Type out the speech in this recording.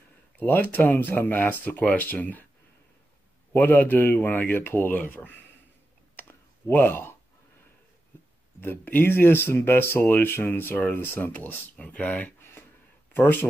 A lot of times I'm asked the question, what do I do when I get pulled over? Well, the easiest and best solutions are the simplest, okay? First of